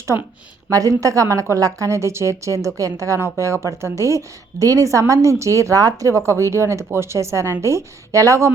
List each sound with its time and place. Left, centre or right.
0.7 s a woman's voice: right